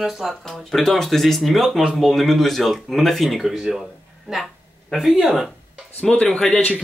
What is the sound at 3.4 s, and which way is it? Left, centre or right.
Speech, centre.